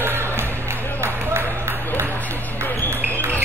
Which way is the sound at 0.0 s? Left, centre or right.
Right.